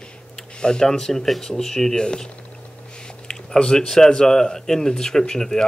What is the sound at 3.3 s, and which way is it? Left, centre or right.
Speech, centre.